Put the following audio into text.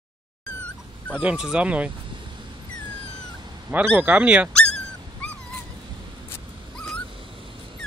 Пойдемте за мной. Марго, ко мне.